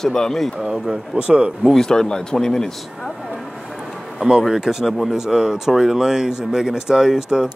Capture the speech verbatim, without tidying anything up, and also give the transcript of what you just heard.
Shit about me. Uh, okay. What's up? Movie starting in like twenty minutes. Okay. I'm over here catching up on this uh, Tory Lanez and Megan Thee Stallion stuff.